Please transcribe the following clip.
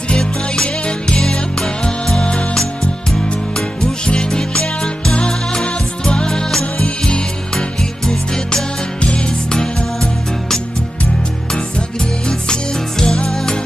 Светлое небо уже не для нас двоих, и пусть эта песня согреет сердца.